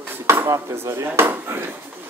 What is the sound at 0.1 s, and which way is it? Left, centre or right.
Dishes, right.